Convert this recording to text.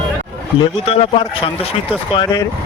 Lebutala park Santosh Mitra স্কোয়ারের।